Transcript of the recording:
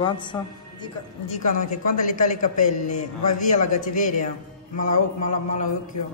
Dicono che quando li tagli i capelli va via la cattiveria, malocchio.